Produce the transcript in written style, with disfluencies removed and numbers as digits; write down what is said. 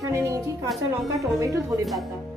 এখানে নিয়েছি কাঁচা লঙ্কা, টমেটো, ধনে পাতা।